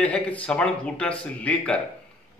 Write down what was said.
है कि सवर्ण वोटर से लेकर